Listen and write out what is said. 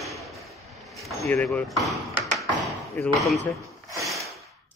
ये देखो इस बॉटम से।